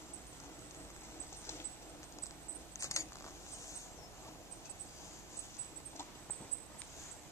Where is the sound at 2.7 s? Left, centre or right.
Left.